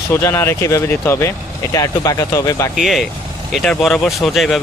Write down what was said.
সোজা না রেখে এভাবে দিতে হবে, এটা একটু বাঁকাতে হবে, বাঁকিয়ে এটার বরাবর সোজা এভাবে।